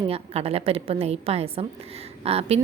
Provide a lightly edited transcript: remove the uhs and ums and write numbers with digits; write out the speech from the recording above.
കടലപ്പരിപ്പ് നെയ്പ്പായസം, പിന്നെ.